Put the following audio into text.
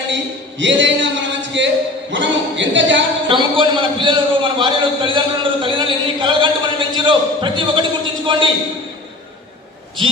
ఏదైనా మన మంచికే. మనము ఎంత జాగ్రత్త నమ్ముకొని మన పిల్లలు, మన భార్యలు, తల్లిదండ్రులు ఎన్ని కలలు కంటూ మనం పెంచిరో ప్రతి ఒక్కటి గుర్తుంచుకోండి.